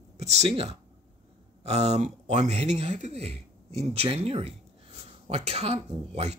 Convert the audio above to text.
But Singha, I'm heading over there in January. I can't wait.